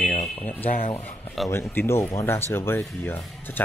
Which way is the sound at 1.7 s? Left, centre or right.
Left.